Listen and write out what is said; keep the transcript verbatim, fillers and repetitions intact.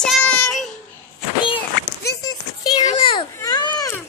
This is Hello.